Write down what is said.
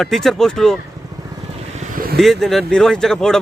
Teacher పోస్టులు నిర్వహించకపోవడం.